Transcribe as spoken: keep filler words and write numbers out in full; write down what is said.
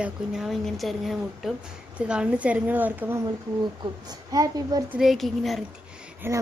ഞാൻ ഇങ്ങനെ ചെറുങ്ങനെ മുട്ടും. ഇത് കണ്ണ് ചെറുങ്ങനെ തുറക്കുമ്പോൾ നമ്മൾ പൂക്കും ഹാപ്പി ബർത്ത്ഡേക്ക് ഇങ്ങനെ അറിഞ്ഞിട്ട്.